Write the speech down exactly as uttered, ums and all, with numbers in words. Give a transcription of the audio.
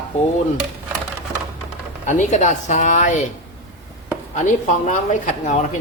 ปูน อันนี้กระดาษทราย อันนี้ฟองน้ำไว้ขัดเงานะพี่